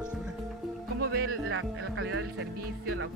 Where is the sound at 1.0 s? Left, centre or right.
Right.